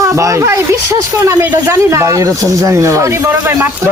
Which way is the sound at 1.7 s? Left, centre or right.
Right.